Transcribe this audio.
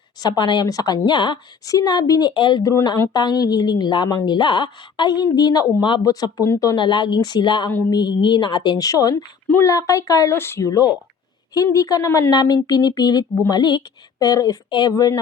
Sa panayam sa kanya, sinabi ni Eldrew na ang tanging hiling lamang nila ay hindi na umabot sa punto na laging sila ang humihingi ng atensyon mula kay Carlos Yulo. Hindi ka naman namin pinipilit bumalik, pero if ever na